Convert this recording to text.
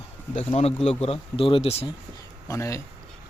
দেখেন অনেকগুলো ঘোড়া দৌড়াইতেছে, মানে।